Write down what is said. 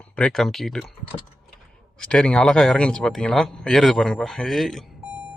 Break அமுக்கிக்கிட்டு steering அழகாக இறங்குனுச்சு பார்த்தீங்களா? ஏறுது பாருங்கப்பா. ஏய்.